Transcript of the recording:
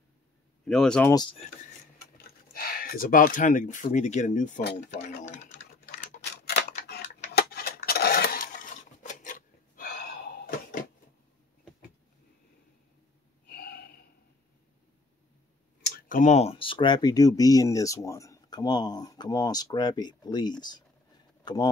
You know, it's about time for me to get a new phone finally. Come on, Scrappy Doo, be in this one. Come on, come on, Scrappy, please. Come on.